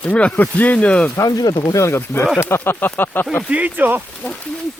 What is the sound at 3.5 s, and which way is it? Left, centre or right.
Speech, centre.